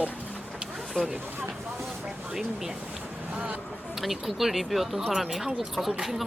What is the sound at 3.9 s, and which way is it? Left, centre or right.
Speech, centre.